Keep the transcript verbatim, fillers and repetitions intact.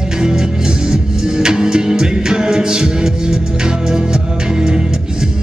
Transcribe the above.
Paper trail of obvious.